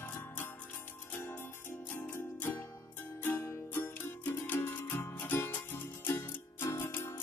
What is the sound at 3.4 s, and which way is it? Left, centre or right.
Music, left.